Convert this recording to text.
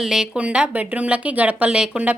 లేకుండా, బెడ్రూమ్లకి గడపలు లేకుండా.